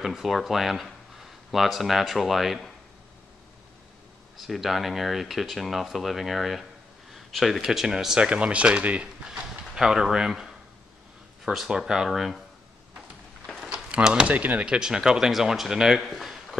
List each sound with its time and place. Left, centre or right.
0.0 s speech: centre
4.4 s speech: centre
7.6 s speech: centre
8.2 s speech: right
11.5 s speech: centre
13.5 s a sound: centre
14.0 s speech: centre
14.3 s speech: right
14.6 s speech: centre
16.0 s a sound: centre